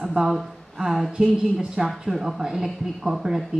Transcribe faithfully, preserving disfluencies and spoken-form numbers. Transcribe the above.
About uh, changing the structure of an electric cooperative.